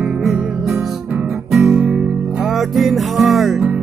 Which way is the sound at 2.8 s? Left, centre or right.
Centre.